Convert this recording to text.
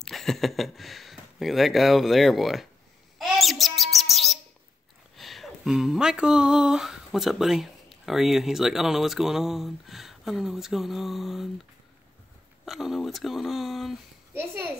Look at that guy over there, boy. MJ! Michael! What's up, buddy? How are you? He's like, I don't know what's going on. I don't know what's going on. I don't know what's going on. This is